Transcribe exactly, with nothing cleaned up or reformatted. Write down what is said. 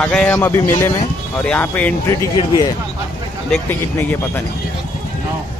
आ गए हम अभी मेले में और यहाँ पे एंट्री टिकट भी है. देखते कितने की है, पता नहीं.